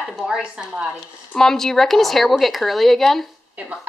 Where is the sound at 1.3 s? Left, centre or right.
Centre.